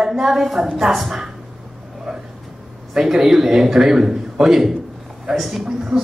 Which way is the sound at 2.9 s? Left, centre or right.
Centre.